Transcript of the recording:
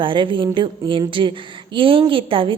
வர வேண்டும் என்று ஏங்கி தவி.